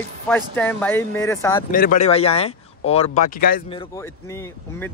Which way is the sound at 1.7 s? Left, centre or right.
Left.